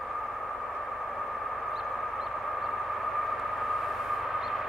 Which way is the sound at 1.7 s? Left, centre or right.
Centre.